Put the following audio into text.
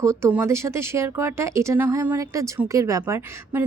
তোমাদের সাথে শেয়ার করাটা এটা না হয় আমার একটা ঝোঁকের ব্যাপার, মানে।